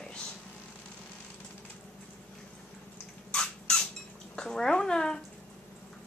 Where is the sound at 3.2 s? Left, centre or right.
Centre.